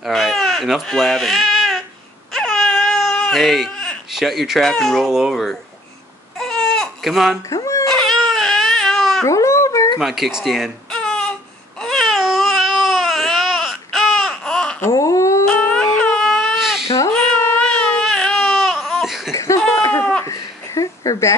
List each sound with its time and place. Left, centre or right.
0.0 s baby cry: centre
4.1 s speech: centre
6.3 s baby cry: centre
7.4 s speech: left
7.9 s baby cry: centre
9.2 s cat: left
9.9 s speech: centre
10.9 s baby cry: centre
14.9 s a sound: left
15.7 s baby cry: centre
16.5 s cat: centre
17.6 s baby cry: centre
19.3 s cough: left
20.2 s a sound: left